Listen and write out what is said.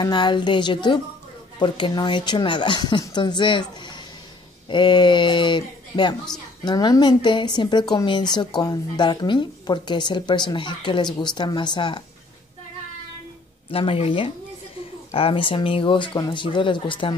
Canal de YouTube porque no he hecho nada. Entonces, veamos. Normalmente siempre comienzo con Darkme porque es el personaje que les gusta más a la mayoría. A mis amigos conocidos les gusta.